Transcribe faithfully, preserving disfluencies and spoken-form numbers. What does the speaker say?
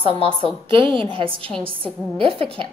So muscle gain has changed significantly.